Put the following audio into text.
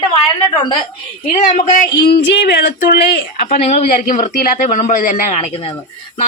വഴണ്ടിട്ടുണ്ട്. ഇനി നമുക്ക് ഇഞ്ചി വെളുത്തുള്ളി. അപ്പം നിങ്ങൾ വിചാരിക്കും വൃത്തിയില്ലാത്ത പെണ്ണുമ്പോൾ ഇത് തന്നെ കാണിക്കുന്നതെന്ന്.